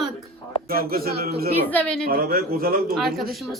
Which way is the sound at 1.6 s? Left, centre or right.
Centre.